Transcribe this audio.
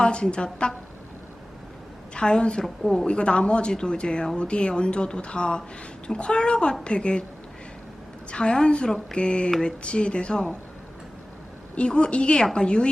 진짜 딱 자연스럽고 이거 나머지도 이제 어디에 얹어도 다 좀 컬러가 되게 자연스럽게 매치돼서 이게 약간